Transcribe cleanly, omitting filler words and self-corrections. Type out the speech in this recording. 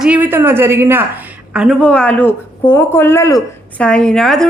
జీవితంలో జరిగిన అనుభవాలు కోకొల్లలు. సాయినాథుడు.